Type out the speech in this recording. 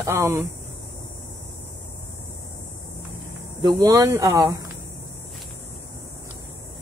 The one.